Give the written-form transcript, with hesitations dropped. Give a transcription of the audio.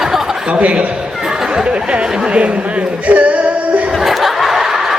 ร้องเพลงเหรอ ดูแลเร็วมาก